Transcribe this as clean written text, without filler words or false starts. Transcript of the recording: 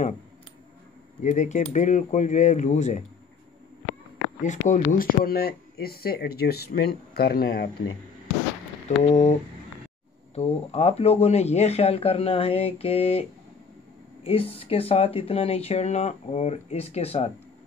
आप ये देखिए बिल्कुल जो है लूज़ है, इसको लूज़ छोड़ना है, इससे एडजस्टमेंट करना है आपने। तो आप लोगों ने ये ख्याल करना है कि इसके साथ इतना नहीं छेड़ना और इसके साथ।